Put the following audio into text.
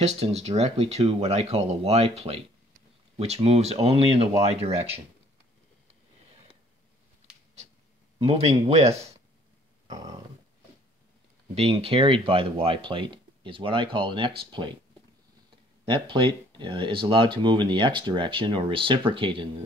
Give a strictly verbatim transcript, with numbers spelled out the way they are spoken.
Pistons directly to what I call a Y plate, which moves only in the Y direction. Moving with, uh, being carried by the Y plate, is what I call an X plate. That plate uh, is allowed to move in the X direction or reciprocate in